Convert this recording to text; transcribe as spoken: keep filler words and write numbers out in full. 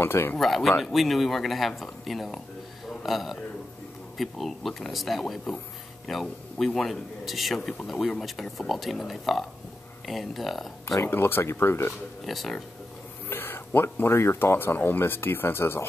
Team. Right. We right. Knew, we knew we weren't going to have, you know, uh, people looking at us that way, but, you know, we wanted to show people that we were a much better football team than they thought. And uh, so, it looks like you proved it. Yes, sir. What What are your thoughts on Ole Miss defense as a